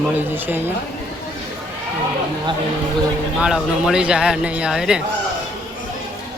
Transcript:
મળી જશે અહીંયા. માળાનું મળી જાય અને અહીંયા આવે ને.